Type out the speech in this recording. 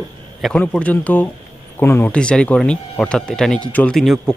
এখনও পর্যন্ত কোনো নোটিশ জারি করেনি, অর্থাৎ এটা নিয়ে কি চলতি নিয়োগ।